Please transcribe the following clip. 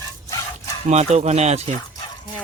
মা তো ওখানে আছে।